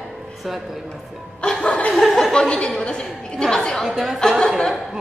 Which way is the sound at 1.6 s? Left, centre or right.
Left.